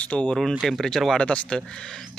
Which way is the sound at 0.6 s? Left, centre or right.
Centre.